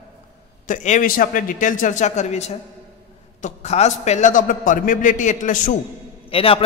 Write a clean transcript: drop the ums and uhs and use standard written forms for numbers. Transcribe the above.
તો એ વિશે આપણે ડિટેલ ચર્ચા કરવી છે. તો ખાસ પહેલાં તો આપણે પરમિએબિલિટી એટલે શું એને આપણે